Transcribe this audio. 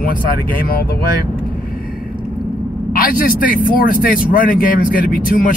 One-sided game all the way. I just think Florida State's running game is going to be too much.